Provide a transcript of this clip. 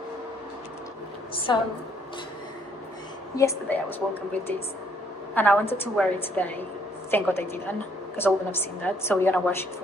So yesterday I was walking with this and I wanted to wear it today. Thank God I didn't, because I wouldn't have seen that. So we're gonna wash it for